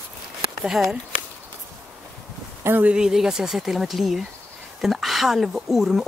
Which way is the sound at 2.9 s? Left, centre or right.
Centre.